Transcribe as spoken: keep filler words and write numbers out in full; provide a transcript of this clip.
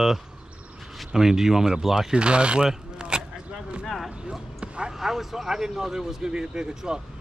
Uh, I mean, do you want me to block your driveway? Well, I, I'd rather not. You know, I, I was, I didn't know there was gonna be the bigger truck.